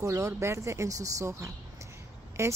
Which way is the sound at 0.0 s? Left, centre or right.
Right.